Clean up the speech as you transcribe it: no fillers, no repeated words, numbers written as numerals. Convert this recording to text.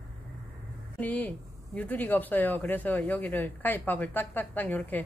이 유두리가 없어요. 그래서 여기를 가위밥을 딱딱딱 이렇게.